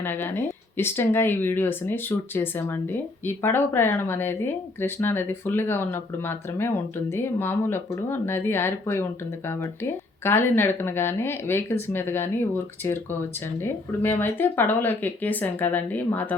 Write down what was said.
కానీ ఇష్టంగా ఈ వీడియోస్ని షూట్ చేసామండి. ఈ పడవ ప్రయాణం అనేది కృష్ణానది ఫుల్గా ఉన్నప్పుడు మాత్రమే ఉంటుంది. మామూలు అప్పుడు నది ఆరిపోయి ఉంటుంది కాబట్టి కాలినడకన కానీ వెహికల్స్ మీద కానీ ఊరికి చేరుకోవచ్చండి. ఇప్పుడు మేమైతే పడవలోకి ఎక్కేసాం కదండి. మాతో.